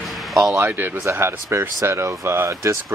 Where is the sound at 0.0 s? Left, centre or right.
Centre.